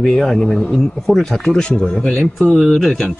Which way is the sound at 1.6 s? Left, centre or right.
Centre.